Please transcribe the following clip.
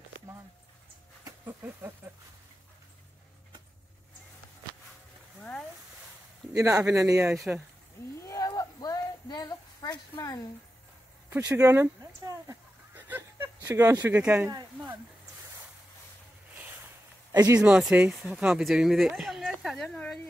Man. What? You're not having any, Aisha? Yeah, what? They look fresh, man. Put sugar on them. Sugar on sugar cane. Right, man. I use my teeth. I can't be doing with it. Already.